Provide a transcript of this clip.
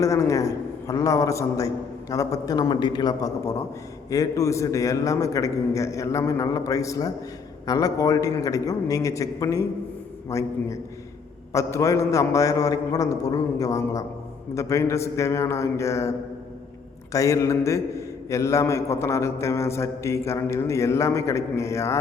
தானுங்க பல்லாவரம் சந்தை. அதை பற்றி நம்ம டீட்டெயிலாக பார்க்க போகிறோம். A to Z எல்லாமே கிடைக்கும் இங்கே. எல்லாமே நல்ல ப்ரைஸில் நல்ல குவாலிட்டியும் கிடைக்கும். நீங்கள் செக் பண்ணி வாங்கிக்கிங்க. 10 ரூபாயிலேருந்து 50,000 வரைக்கும் கூட அந்த பொருள் இங்கே வாங்கலாம். இந்த பெயிண்டர்ஸுக்கு தேவையான இங்கே கயிறுலேருந்து எல்லாமே, கொத்தனாருக்கு தேவையான சட்டி கரண்டிலேருந்து எல்லாமே கிடைக்குங்க. யார்.